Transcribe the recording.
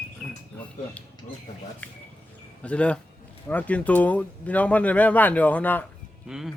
มาสิเลย มากินสู่พี่น้องพันธุ์แม่บ้านเดียวเขานะ